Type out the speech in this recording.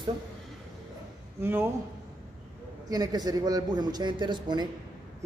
No tiene que ser igual al buje. Mucha gente los pone.